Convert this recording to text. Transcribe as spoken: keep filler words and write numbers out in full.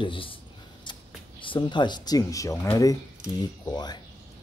就是生态是正常的咧，奇怪。